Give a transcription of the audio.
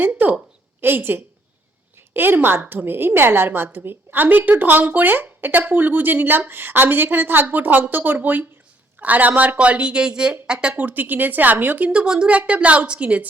তো? এই যে এর মাধ্যমে, এই মেলার মাধ্যমে আমি একটু ঢং করে একটা ফুল গুঁজে নিলাম। আমি যেখানে থাকবো ঢং তো করবোই। আর আমার কলিগ এই যে একটা কুর্তি কিনেছে, আমিও কিন্তু বন্ধুরা একটা ব্লাউজ কিনেছি।